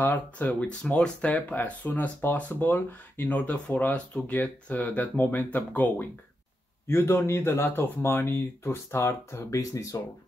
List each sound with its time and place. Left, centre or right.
0.0 s speech: left
1.9 s speech: left
6.9 s speech: left
9.5 s speech: left